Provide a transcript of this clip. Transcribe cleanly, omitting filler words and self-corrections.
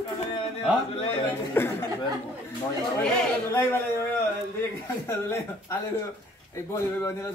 ¿Ah? No, Zuleima le digo yo, el día que venía Zuleima. Ah, le digo, el boli, va a venir.